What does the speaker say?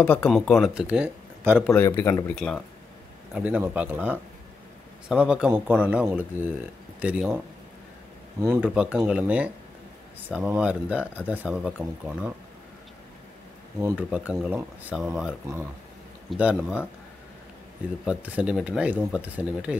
சமபக்க முக்கோணத்துக்கு பரப்பளவு எப்படி கண்டுபிடிக்கலாம் அப்படின்னு நம்ம பார்க்கலாம். சமபக்க முக்கோணம்னா உங்களுக்கு தெரியும், மூன்று பக்கங்களுமே சமமாக இருந்தால் அதுதான் சமபக்க முக்கோணம். மூன்று பக்கங்களும் சமமாக இருக்கணும். உதாரணமாக இது 10 சென்டிமீட்டர்னால் இதுவும் 10 சென்டிமீட்டர்.